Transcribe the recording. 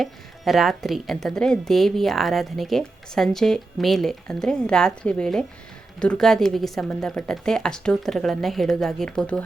ರಾತ್ರಿ ಅಂತಂದರೆ ದೇವಿಯ ಆರಾಧನೆಗೆ ಸಂಜೆ ಮೇಲೆ ಅಂದರೆ ರಾತ್ರಿ ವೇಳೆ ದುರ್ಗಾದೇವಿಗೆ ಸಂಬಂಧಪಟ್ಟಂತೆ ಅಷ್ಟೋತ್ತರಗಳನ್ನು ಹೇಳೋದಾಗಿರ್ಬೋದು.